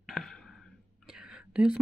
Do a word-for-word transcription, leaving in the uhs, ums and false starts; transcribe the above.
This.